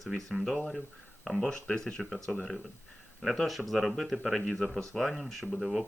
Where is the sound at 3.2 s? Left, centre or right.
Centre.